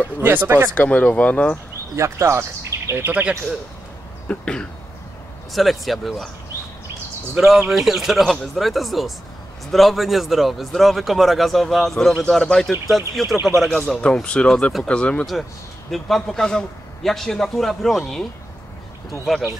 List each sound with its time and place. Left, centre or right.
0.2 s speech: right
0.7 s speech: centre
2.0 s speech: right
2.9 s speech: right
4.3 s speech: centre
5.5 s a man's voice: centre
7.3 s a man's voice: centre
15.9 s a man's voice: centre